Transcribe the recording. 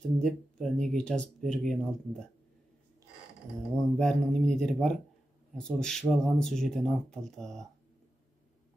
Деп неге жазып берген алдында. Оның бәрінің неменелері бар. Сол ішіп алғаны сол жерден анықталды.